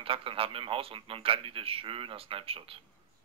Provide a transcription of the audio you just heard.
Kontakt dann haben im Haus unten und Gandhi, schöner Snapshot.